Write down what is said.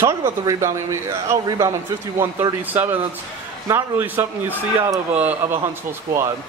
Talk about the rebounding. I mean, out-rebounding 51-37. That's not really something you see out of a Huntsville squad.